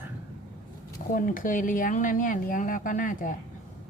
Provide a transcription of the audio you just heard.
คนเคยเลี้ยงนะเนี่ยเลี้ยงแล้วก็น่าจะ